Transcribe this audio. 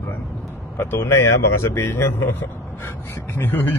Patunay ha, baka sabihin nyo.